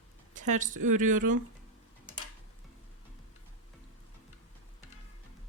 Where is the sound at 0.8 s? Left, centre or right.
Right.